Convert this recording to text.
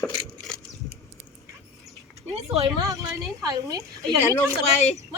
นี่สวยมากเลยนี่ถ่ายตรงนี้ อย่าลงไป